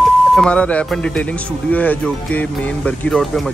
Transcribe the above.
हमारा rap and detailing studio है जो कि मेन बरकी रोड पे।